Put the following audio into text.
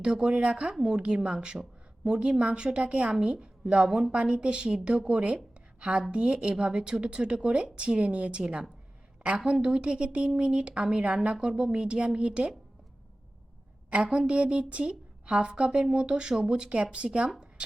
সিদ্ধ করে রাখা মুরগির মাংস। মুরগির মাংসটাকে আমি লবণ পানিতে সিদ্ধ করে হাত দিয়ে এভাবে ছোট ছোট করে ছিঁড়ে নিয়েছিলাম। এখন 2 থেকে 3 মিনিট আমি রান্না করব মিডিয়াম হিটে। এখন দিয়ে দিচ্ছি হাফ কাপের মতো সবুজ ক্যাপসিকাম।